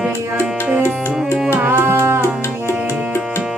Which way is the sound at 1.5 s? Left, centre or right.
Right.